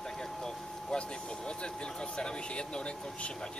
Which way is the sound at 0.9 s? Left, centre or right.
Left.